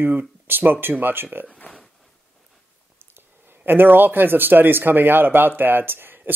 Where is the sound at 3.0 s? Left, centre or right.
Right.